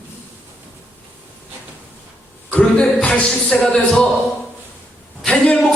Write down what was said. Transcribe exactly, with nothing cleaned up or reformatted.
그런데 팔십 세가 돼서 다니엘.